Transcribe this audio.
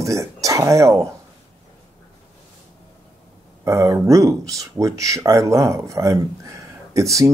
The tile roofs, which I love. It seems